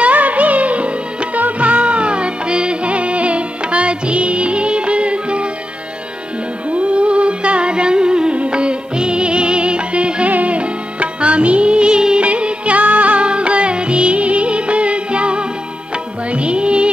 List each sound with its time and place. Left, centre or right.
0.0 s music of bollywood: right
6.7 s music: right